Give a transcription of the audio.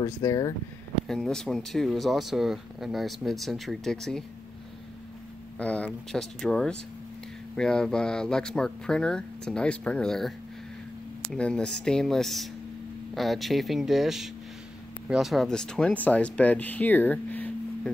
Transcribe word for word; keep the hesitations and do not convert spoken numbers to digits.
There, and this one too is also a nice mid-century Dixie um, chest of drawers. We have a Lexmark printer. It's a nice printer there. And then the stainless uh, chafing dish. We also have this twin size bed here.